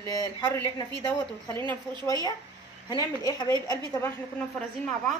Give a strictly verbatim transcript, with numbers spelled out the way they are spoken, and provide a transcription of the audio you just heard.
الحر اللي إحنا فيه دوت وتخلينا نفوق شوية. هنعمل إيه حبايب قلبي؟ طبعا إحنا كنا مفرزين مع بعض.